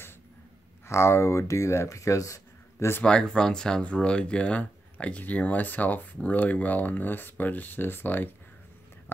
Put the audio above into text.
How I would do that, because this microphone sounds really good. I can hear myself really well in this, but it's just like